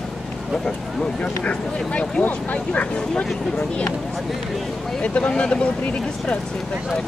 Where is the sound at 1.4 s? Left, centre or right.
Left.